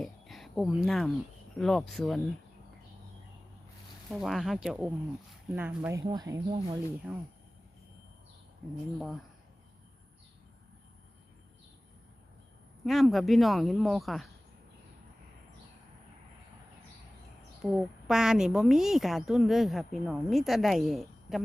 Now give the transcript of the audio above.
อุ้มน้ำรอบสวน เพราะว่าเขาจะอุ้มน้ำไว้หัวไหหัวหัวหลีเฮา เห็นบ่ งามค่ะพี่น้องเห็นบ่ค่ะ ปลูกป่านี่บ่มีขาดทุนเลยค่ะพี่น้องมีแต่ได้กำ